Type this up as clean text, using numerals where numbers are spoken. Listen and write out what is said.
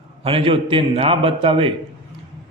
અને જો તે ના બતાવે.